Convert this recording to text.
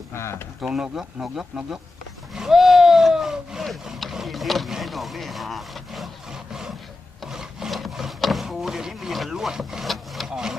ตรงนกยกนกยกนกยก ที่เรื่องไอ้ดอกได้หา กูเดี๋ยวนี้มันยังกันลวด อ๋อ